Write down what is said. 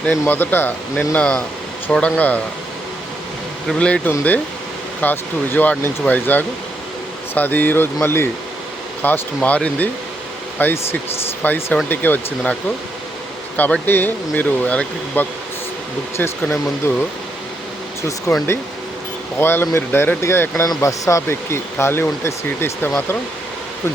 నేను మొదట నిన్న చూడంగా 888 ఉంది కాస్ట్ విజయవాడ నుంచి వైజాగ్. సో అది ఈరోజు మళ్ళీ కాస్ట్ మారింది, 570కే వచ్చింది నాకు. కాబట్టి మీరు electric bus book చేసుకునే ముందు చూసుకోండి. ఒకవేళ మీరు డైరెక్ట్గా ఎక్కడైనా బస్ స్టాప్ ఎక్కి ఖాళీ ఉంటే సీట్ ఇస్తే మాత్రం.